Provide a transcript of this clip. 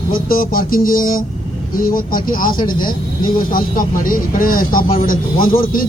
ಇವತ್ತು ಪಾರ್ಕಿಂಗ್ ಆ ಸೈಡ್ ಇದೆ, ನೀವು ಅಲ್ಲಿ ಸ್ಟಾಪ್ ಮಾಡಿ, ಈ ಕಡೆ ಸ್ಟಾಪ್ ಮಾಡಬೇಡಿ ಅಂತ. ಒಂದು ರೋಡ್ ಕ್ಲೀನ್.